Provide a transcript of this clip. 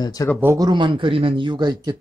제가 먹으로만 그리는 이유가 있겠죠.